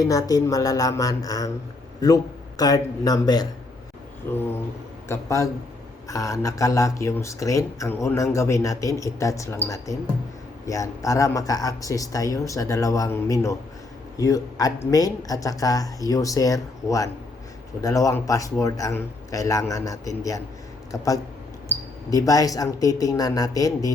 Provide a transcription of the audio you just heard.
Natin malalaman ang loop card number. So, kapag nakalock yung screen, ang unang gawin natin, i-touch lang natin. Yan, para maka-access tayo sa dalawang menu. Admin at saka user 1. So, dalawang password ang kailangan natin diyan. Kapag device ang titingnan natin,